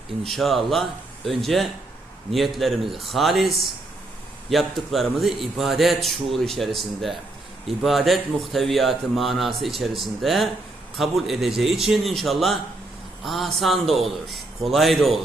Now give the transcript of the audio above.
İnşallah önce niyetlerimizi halis, yaptıklarımızı ibadet şuuru içerisinde, ibadet muhteviyatı manası içerisinde kabul edeceği için inşallah asan da olur, kolay da olur.